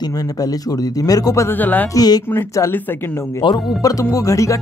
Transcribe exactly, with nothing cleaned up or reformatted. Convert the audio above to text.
तीन महीने पहले छोड़ दी थी। मेरे को पता चला है कि एक मिनट चालीस सेकंड होंगे। और ऊपर तुमको घड़ी का।